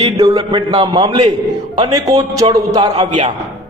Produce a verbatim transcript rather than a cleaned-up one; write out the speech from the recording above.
રીડેવલપમેન્ટના મામલે અનેકો ચડ ઉતાર આવ્યા.